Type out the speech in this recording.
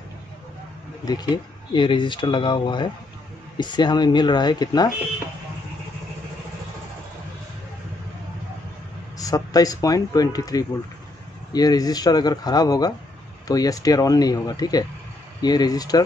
देखिए ये रजिस्टर लगा हुआ है, इससे हमें मिल रहा है कितना, 27.23 वोल्ट। ये रजिस्टर अगर ख़राब होगा तो STR on नहीं होगा, ठीक है। ये रजिस्टर।